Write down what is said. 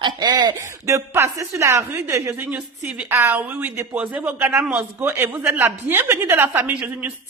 De passer sur la rue de Jésus News TV. Ah oui, déposez vos Ghana Must Go et vous êtes la bienvenue de la famille Jésus News.